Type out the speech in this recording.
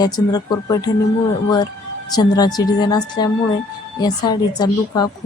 या चंद्रकोर पैठणीवर चंद्राची डिझाईन असल्यामुळे या साडीचा लुक हा खूप.